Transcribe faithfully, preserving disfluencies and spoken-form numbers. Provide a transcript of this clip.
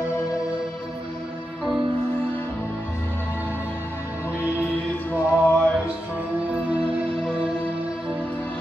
With my soul.